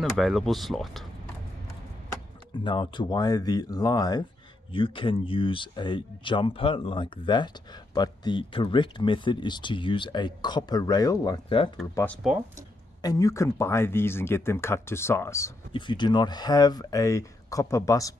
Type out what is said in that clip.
Available slot. Now to wire the live, you can use a jumper like that, but the correct method is to use a copper rail like that, or a bus bar, and you can buy these and get them cut to size. If you do not have a copper bus